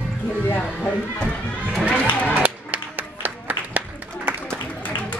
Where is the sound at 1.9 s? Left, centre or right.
Left.